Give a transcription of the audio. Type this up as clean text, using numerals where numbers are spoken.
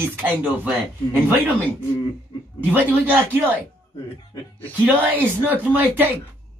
This kind of environment. Ndibatiĩ gũikara Kiroe. Kiroe is not my type.